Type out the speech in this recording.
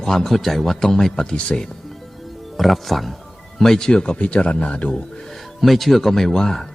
ความเข้าใจว่าต้องไม่ปฏิเสธ รับฟังไม่เชื่อก็พิจารณาดู ไม่เชื่อก็ไม่ว่า